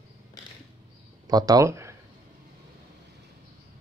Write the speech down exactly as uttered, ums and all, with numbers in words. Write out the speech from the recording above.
Potong.